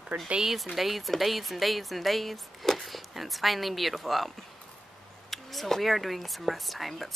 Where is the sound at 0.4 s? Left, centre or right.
Centre.